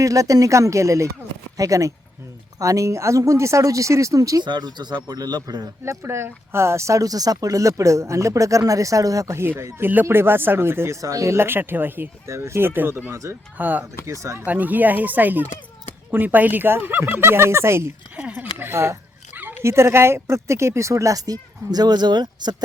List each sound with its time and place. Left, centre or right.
0.0 s speech: right
4.4 s a man's voice: right
5.8 s speech: right
11.0 s speech: right
13.1 s speech: right
13.6 s speech: right
14.1 s speech: right
14.4 s speech: right
18.2 s speech: centre
18.6 s speech: right
19.3 s a sound: right
19.6 s speech: right